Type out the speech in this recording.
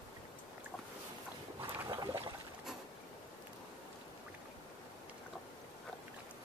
(no speech)